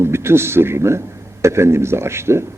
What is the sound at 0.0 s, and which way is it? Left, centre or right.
A man's voice, right.